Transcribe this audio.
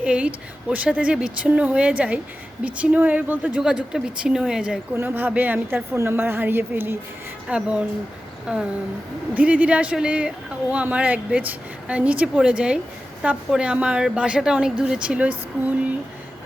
8 ওর সাথে যে বিচ্ছিন্ন হয়ে যায়, বিচ্ছিন্ন হয়ে বলতে যোগাযোগটা বিচ্ছিন্ন হয়ে যায়। কোনোভাবে আমি তার ফোন নাম্বার হারিয়ে ফেলি এবং ধীরে ধীরে আসলে ও আমার এক ব্যাচ নিচে পড়ে যায়। তারপরে আমার বাসাটা অনেক দূরে ছিল, স্কুল।